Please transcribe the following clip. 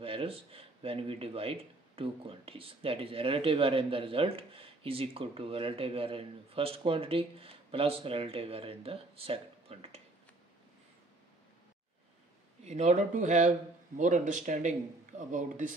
Errors when we divide two quantities. That is, relative error in the result is equal to relative error in the first quantity plus relative error in the second quantity. In order to have more understanding about this